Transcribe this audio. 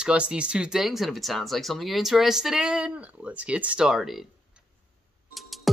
Discuss these two things, and if it sounds like something you're interested in, let's get started.